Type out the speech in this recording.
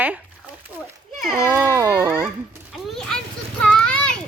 ของโปรด โอ้ อันนี้อันสุดท้าย